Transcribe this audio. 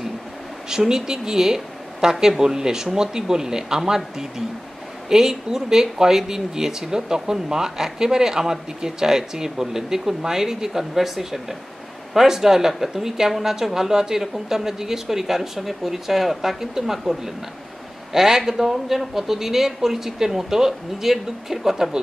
সুনীতি গিয়ে তাকে বললে, সুমতি বললে, আমার দিদি এই পূর্বে কয়েকদিন গিয়েছিল, তখন মা একেবারে আমার দিকে চেয়ে বললেন। দেখুন মায়ের এই যে কনভারসেশনটা, ফার্স্ট ডায়লগটা, তুমি কেমন আছো, ভালো আছো, এরকম তো আমরা জিজ্ঞেস করি কারোর সঙ্গে পরিচয় হওয়া, তা কিন্তু মা করলেন না, একদম যেন কতদিনের পরিচিতের মতো নিজের দুঃখের কথা বলছেন।